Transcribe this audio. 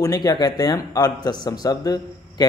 उन्हें क्या कहते हैं हम? अर्ध तत्सम शब्द।